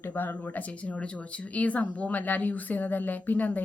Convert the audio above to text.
പാർലറിൽ പോയിട്ട് ആ ചേച്ചിനോട് ചോദിച്ചു, ഈ സംഭവം എല്ലാവരും യൂസ് ചെയ്യുന്നതല്ലേ, പിന്നെ എന്താ?